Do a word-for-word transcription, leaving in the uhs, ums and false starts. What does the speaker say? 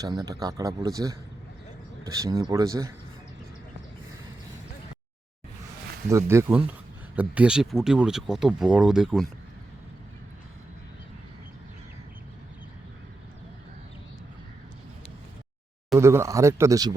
সামনে একটা কাঁকড়া পড়েছে, একটা শিঙি পড়েছে। দেখুন একটা দেশি পুঁটি পড়েছে, কত বড় দেখুন। তো দেখুন আরেকটা দেশি।